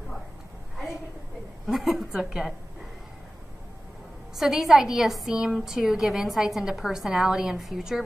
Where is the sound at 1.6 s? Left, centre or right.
Centre.